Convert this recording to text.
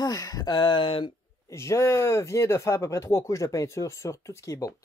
Je viens de faire à peu près trois couches de peinture sur tout ce qui est bolt.